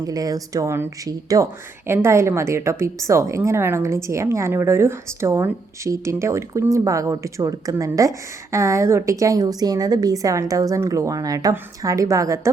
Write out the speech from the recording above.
Stone ഷീറ്റോ എന്തായാലും മതി കേട്ടോ. പിപ്സോ എങ്ങനെ വേണമെങ്കിലും ചെയ്യാം. ഞാനിവിടെ ഒരു സ്റ്റോൺ ഷീറ്റിന്റെ ഒരു കുഞ്ഞു ഭാഗം ഒട്ടിച്ചു കൊടുക്കുന്നുണ്ട്. ഇത് ഒട്ടിക്കാൻ യൂസ് ചെയ്യുന്നത് B7000 glue ആണ് കേട്ടോ. അടിഭാഗത്തും.